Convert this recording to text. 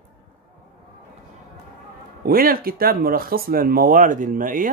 وهنا الكتاب ملخص لنا الموارد المائية.